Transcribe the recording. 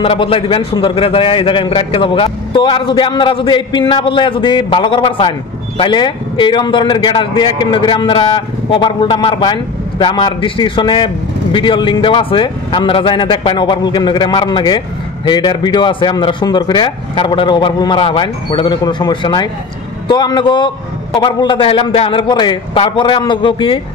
আপনারা বদলাই দিবেন সুন্দর করে, যায় এই জায়গায় আটকে যাবো। তো আর যদি আপনারা যদি এই পিন না বদলাই যদি ভালো করবার চান, তাইলে এইরকম ধরনের গেটার দিয়ে কেমনে করে আপনারা ওভারফুলটা মারবেন, আমার ডিসক্রিপশনে ভিডিওর লিঙ্ক দেওয়া আছে, আপনারা যাই না দেখবেন ওভারফুল কেমনে করে মারান লাগে, এইটার ভিডিও আছে, আপনারা সুন্দর করে কার্বোরেটর ওভারফুল মারা হবেন, ওটা জন্য কোনো সমস্যা নাই। তো আপনাকে ওভারফুলটা দেখাইলাম, দেখানোর পরে তারপরে আপনাকে কি